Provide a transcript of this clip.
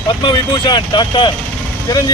Padma Vibhushan doctor Chiranjeevi.